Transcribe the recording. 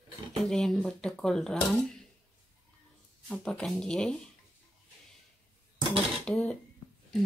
இதையும் விட்டு கொள்கிறேன். அப்போ கஞ்சியை விட்டு.